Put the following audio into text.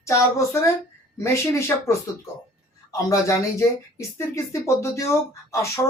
4 বছরের মেশিন হিসাব প্রস্তুত করো। আমরা জানি যে স্থির কিস্তি পদ্ধতি হোক আর সরল।